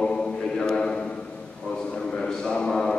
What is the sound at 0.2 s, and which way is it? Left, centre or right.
Mantra, centre.